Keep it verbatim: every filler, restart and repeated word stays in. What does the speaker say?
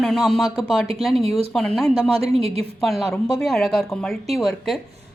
பண்ணணும், அம்மாவுக்கு பாட்டிக்கெலாம் நீங்கள் யூஸ் பண்ணணும்னா இந்த மாதிரி நீங்கள் கிஃப்ட் பண்ணலாம். ரொம்பவே அழகாக இருக்கும். Multi work.